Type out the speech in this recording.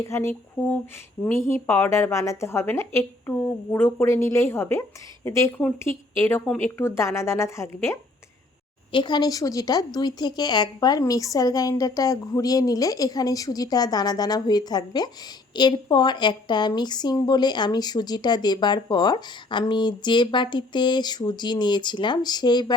এখানে খুব মিহি পাউডার বানাতে হবে না, একটু গুঁড়ো করে নিলেই হবে। দেখুন ঠিক এরকম একটু দানা দানা থাকবে। এখানে সুজিটা 2 থেকে একবার মিক্সার গ্রাইন্ডারটা ঘুরিয়ে নিলে এখানে সুজিটা দানা দানা হয়ে থাকবে। এরপর একটা মিক্সিং বলে আমি সুজিটা দেবার পর আমি যে বাটিতে সুজি নিয়েছিলাম সেই